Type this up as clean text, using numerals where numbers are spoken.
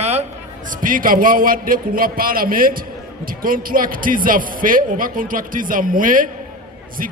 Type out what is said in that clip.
Sipiika bw'awadde ku lwa Paalamenti nti kontrakiti zaffe oba kontrakiti zammwe.